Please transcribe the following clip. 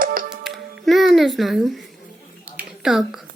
Ну, я не знаю. Так.